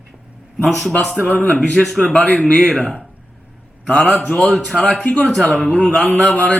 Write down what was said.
মানুষ তো বাঁচতে পারবে না, বিশেষ করে বাড়ির মেয়েরা, তারা জল ছাড়া কি করে চালাবে বলুন? রান্না বাড়ে।